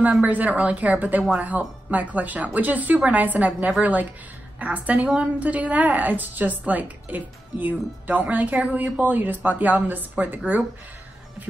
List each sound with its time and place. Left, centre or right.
0.0 s a woman's voice: centre